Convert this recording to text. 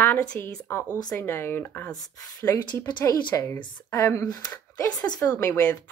Manatees are also known as floaty potatoes. This has filled me with